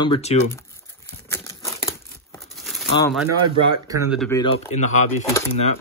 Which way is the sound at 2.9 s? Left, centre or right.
Centre.